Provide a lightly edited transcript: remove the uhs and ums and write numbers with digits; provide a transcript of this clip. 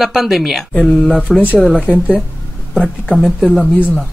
La pandemia. La afluencia de la gente prácticamente es la misma.